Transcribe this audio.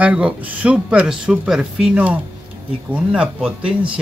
Algo súper, súper fino y con una potencia.